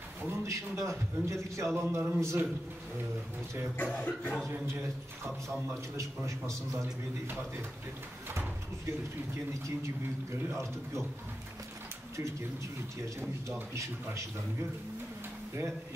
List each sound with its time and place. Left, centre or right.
0.3 s a man's voice: right
3.7 s speech: left
5.9 s a man's voice: right
9.3 s a man's voice: right
13.7 s a man's voice: right